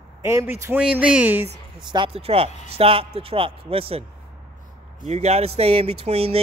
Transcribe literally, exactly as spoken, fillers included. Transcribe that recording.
In between these, stop the truck. Stop the truck. Listen. You gotta stay in between these.